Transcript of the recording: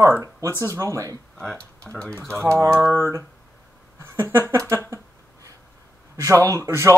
What's his real name? I don't know what you're talking about. Picard. Jean.